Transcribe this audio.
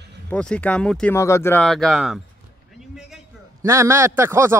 Poszikám, muti magad, drágám! Menjünk még egy kör? Nem, mehettek haza!